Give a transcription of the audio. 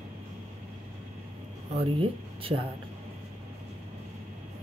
और ये 4।